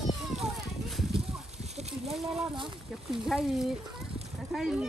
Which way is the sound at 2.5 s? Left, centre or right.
Centre.